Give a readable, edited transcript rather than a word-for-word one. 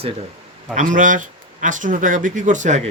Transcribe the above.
এটা আমরা 800 টাকা বিক্রি করছি আগে।